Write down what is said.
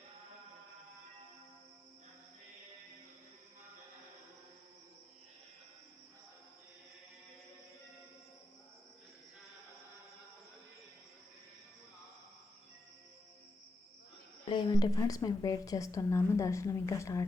ఇక్కడ ఏమంటే ఫ్రెండ్స్, మేము వెయిట్ చేస్తున్నాము, దర్శనం ఇంకా స్టార్ట్.